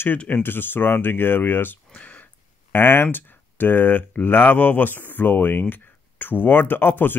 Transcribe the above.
Into the surrounding areas, and the lava was flowing toward the opposite.